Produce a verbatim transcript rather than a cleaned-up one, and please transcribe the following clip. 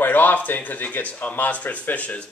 Quite often because it gets uh, monstrous fishes.